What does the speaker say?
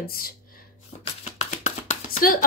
Still